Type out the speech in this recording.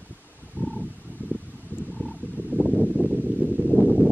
(no speech)